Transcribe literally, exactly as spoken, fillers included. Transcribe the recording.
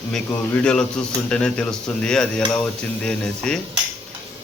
మీకు వీడియోలో చూస్తుంటేనే తెలుస్తుంది అది ఎలా వచ్చింది అనేసి.